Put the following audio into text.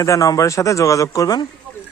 দেওয়া নম্বরের সাথে যোগাযোগ করবেন।